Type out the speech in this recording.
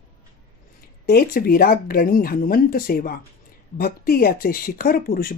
तेच वीराग्रणी हनुमंत सेवा, भक्ती याचे शिखर पुरुष.